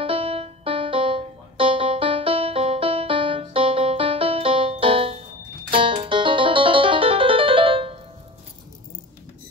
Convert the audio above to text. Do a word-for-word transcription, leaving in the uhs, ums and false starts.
(no speech)